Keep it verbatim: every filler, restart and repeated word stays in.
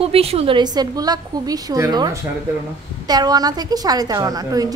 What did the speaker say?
খুবই সুন্দর এই সেটগুলো, খুবই সুন্দর। তেরো আনা থেকে সাড়ে তেরো আনা।